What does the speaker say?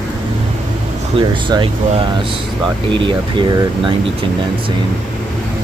Clear sight glass, about 80 up here, 90 condensing.